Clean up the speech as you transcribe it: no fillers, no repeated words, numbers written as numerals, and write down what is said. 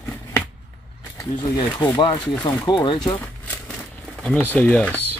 Usually get a cool box, you get something cool, right, Chuck? I'm going to say yes.